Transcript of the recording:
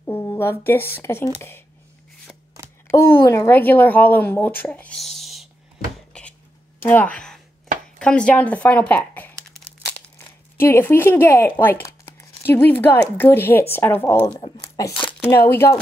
Luvdisc, I think. Oh, and a regular holo Moltres. Okay. Comes down to the final pack. Dude, if we can get, like, dude, we've got good hits out of all of them. No, we got